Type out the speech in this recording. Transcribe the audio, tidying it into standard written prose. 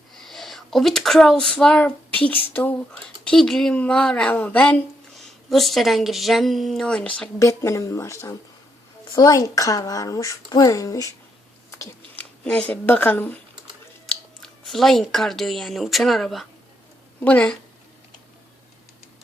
Obit Cross var, Pixto, Pilgrim var ama ben bu siteden gireceğim. Ne oynasak, Batman'im varsam. Flying Car varmış. Bu neymiş? Neyse bakalım. Flying Car diyor, yani uçan araba. Bu ne?